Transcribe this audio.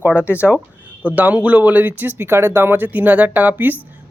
করাতে চাও। তো দামগুলো বলে দিচ্ছি। স্পিকারের দাম আছে 3000 টাকা পিস।